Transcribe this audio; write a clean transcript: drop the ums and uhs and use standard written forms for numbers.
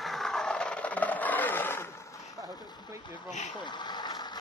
Yeah, I was at completely the wrong point.